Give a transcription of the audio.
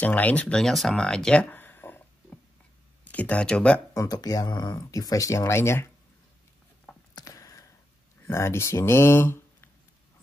Yang lain sebetulnya sama aja. Kita coba untuk yang device yang lain ya. Nah, di sini.